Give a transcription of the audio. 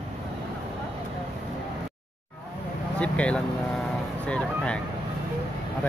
Ship cây lên xe cho khách hàng. Ở đây.